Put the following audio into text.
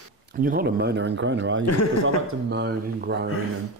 You're not a moaner and groaner, are you? Because I like to moan and groan and...